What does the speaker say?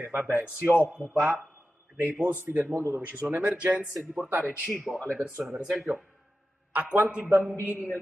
Vabbè, si occupa nei posti del mondo dove ci sono emergenze di portare cibo alle persone. Per esempio, a quanti bambini nel